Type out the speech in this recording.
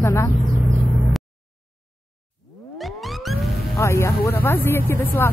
Nada. Ó, e a rua tá vazia aqui desse lado.